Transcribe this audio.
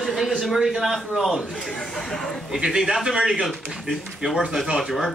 A thing is a miracle after all. If you think that's a miracle, you're worse than I thought you were.